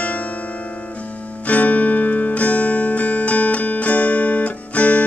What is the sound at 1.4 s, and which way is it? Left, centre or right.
Music, left.